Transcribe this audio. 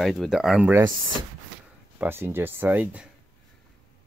With the armrest, passenger side.